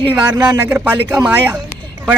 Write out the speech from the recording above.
વારના નગરપાલિકામાં આવ્યા પણ.